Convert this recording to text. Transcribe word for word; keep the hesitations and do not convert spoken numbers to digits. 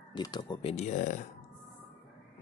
di Tokopedia.